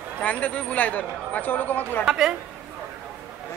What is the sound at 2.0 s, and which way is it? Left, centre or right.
Speech, centre.